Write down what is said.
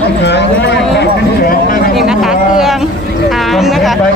นี่นะคะ เครื่องหางนะคะ